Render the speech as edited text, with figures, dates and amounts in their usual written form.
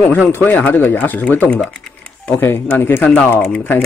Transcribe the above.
往上推啊，它这个牙齿是会动的。OK，那你可以看到，我们看一下。